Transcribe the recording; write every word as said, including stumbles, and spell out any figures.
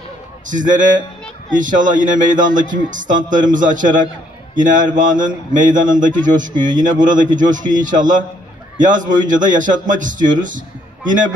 Sizlere inşallah yine meydandaki standlarımızı açarak yine Erbaa'nın meydanındaki coşkuyu, yine buradaki coşkuyu inşallah yaz boyunca da yaşatmak istiyoruz. Yine